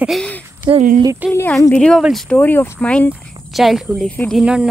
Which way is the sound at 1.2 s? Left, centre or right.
Right.